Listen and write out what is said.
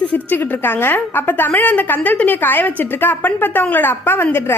சிரிச்சுக்கிட்டு இருக்காங்க. அப்ப தமிழ் அந்த கந்தல் துணியை காய வச்சிட்டு இருக்கா. அப்பன்னு பார்த்தா அவங்களோட அப்பா வந்துடுறாரு.